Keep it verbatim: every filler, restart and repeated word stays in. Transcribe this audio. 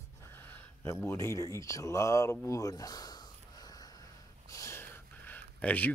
That wood heater eats a lot of wood. As you